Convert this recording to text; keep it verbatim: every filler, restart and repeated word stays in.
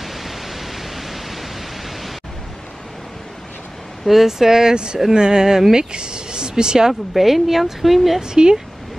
Dit is dus een uh, mix speciaal voor bijen die aan het groeien is hier.